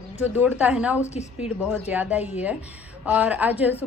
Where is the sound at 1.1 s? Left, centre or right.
Left.